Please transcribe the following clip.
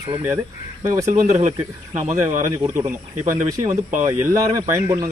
சொல்ல முடியாது, மிக செல்வந்தர்களுக்கு நாம் வந்து வரைஞ்சி கொடுத்துட்டு இருந்தோம். இப்போ இந்த விஷயம் வந்து எல்லாருமே பயன்படணுங்கிற.